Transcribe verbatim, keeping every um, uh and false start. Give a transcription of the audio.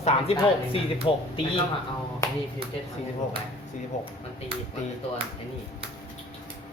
สามสิบหกสี่สิบหกตี แล้วก็มาเอาไอ้นี่ฟิวเจอร์ สี่สิบหกสี่สิบหก มันตีมันเป็นตัวไอ้นี่